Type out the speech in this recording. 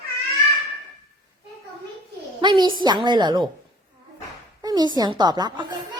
ไม่มีเสียงเลยเหรอลูก ไม่มีเสียงตอบรับ